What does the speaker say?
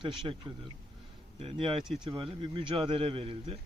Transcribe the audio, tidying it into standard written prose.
Teşekkür ediyorum. Nihayet itibariyle bir mücadele verildi.